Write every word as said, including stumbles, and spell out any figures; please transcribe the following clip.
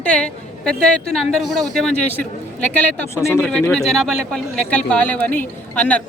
అంటే పెద్ద ఎత్తున అందరూ కూడా ఉద్యమం చేసిరు. లెక్కలే తప్పునే, మీరు పెట్టిన జనాభా లెక్కలు లెక్కలు బాగాలేవని అన్నారు.